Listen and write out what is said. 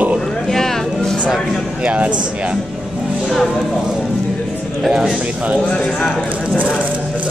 Yeah. It's like, yeah, that's, yeah. Yeah, that was pretty fun.